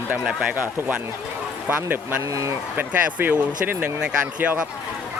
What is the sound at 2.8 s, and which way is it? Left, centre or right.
Speech, right.